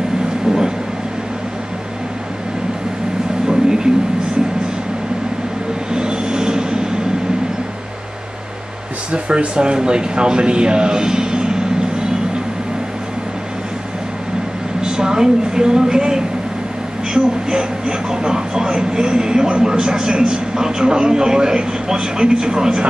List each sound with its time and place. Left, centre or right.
3.4 s a sound: right
5.9 s vehicle: right
9.1 s speech: right
9.6 s a man's voice: right
14.8 s a woman's voice: right